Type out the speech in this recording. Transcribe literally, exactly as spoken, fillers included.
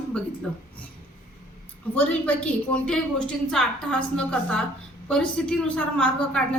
बघितलं. वरीलपैकी कोणत्याही गोष्टींचा अट्टहास न करता परिस्थितीनुसार मार्ग काढण्याचा.